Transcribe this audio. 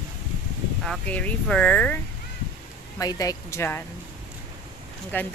Okay, river. May dike dyan. Ang ganda.